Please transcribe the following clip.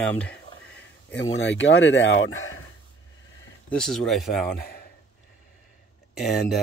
And when I got it out, this is what I found. And